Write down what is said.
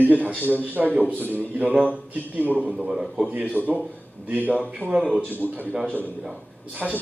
네게 다시는 희락이 없으리니 일어나 깃딤으로 건너가라. 거기에서도 네가 평안을 얻지 못하리라 하셨느니라.